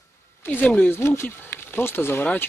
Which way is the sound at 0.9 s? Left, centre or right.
Left.